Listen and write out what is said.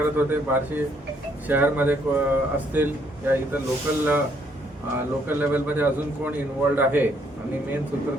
करत होते. बार्शी शहरमध्ये असतील या इथं लोकल लेवलमध्ये अजून कोण इन्वॉल्ड आहे आणि मेन सूत्र.